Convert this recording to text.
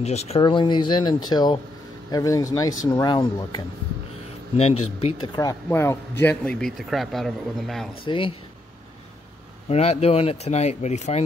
Just curling these in until everything's nice and round looking. And then just beat the crap, well, gently beat the crap out of it with a mallet. See? We're not doing it tonight, but he finally